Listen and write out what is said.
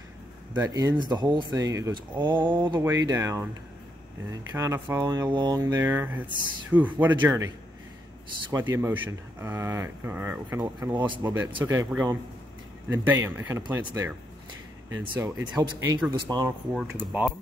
That ends the whole thing. It goes all the way down and kind of following along there. It's, whew, what a journey. This is quite the emotion. All right, we're kind of lost a little bit. It's okay, we're going. And then bam, it kind of plants there. And so it helps anchor the spinal cord to the bottom.